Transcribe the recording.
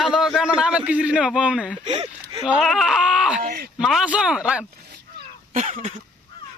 అదొక నా మీద కిసిరిసిన పాముని. మాసం.